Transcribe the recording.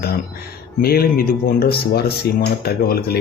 தான். மேலும் இது போன்ற சுவாரஸ்யமான தகவல்களை.